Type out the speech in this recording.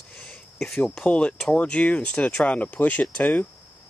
If you'll pull it towards you instead of trying to push it to.